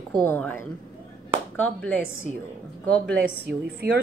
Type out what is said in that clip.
Corn. God bless you. God bless you. If you're